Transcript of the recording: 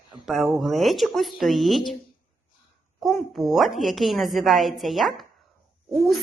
У глечику стоїть компот, який називається як?